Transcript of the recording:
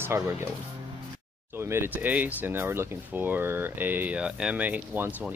Hardware, get one. So we made it to Ace, and now we're looking for a M8 120.